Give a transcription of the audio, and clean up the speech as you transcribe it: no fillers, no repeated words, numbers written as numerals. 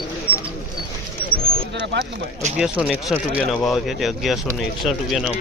1161 રૂપિયાના ભાવ છે તે 1161 રૂપિયાના.